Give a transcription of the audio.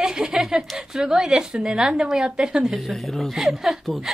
すごいですね。何でもやってるんです。いやいや、いろいろと。